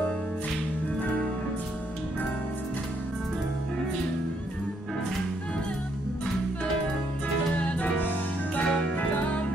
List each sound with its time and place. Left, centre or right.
8.5 s music: left